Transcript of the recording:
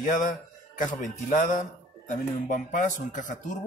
Caja ventilada, también en un bypass o en caja turbo.